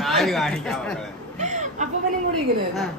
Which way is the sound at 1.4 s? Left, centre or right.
Right.